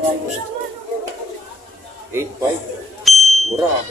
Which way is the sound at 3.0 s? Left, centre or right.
Centre.